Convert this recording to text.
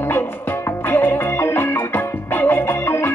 Get up, get up.